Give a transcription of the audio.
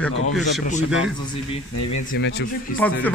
Jako pierwszy pójdę. Bardzo, Zibi. Najwięcej meczów w historii.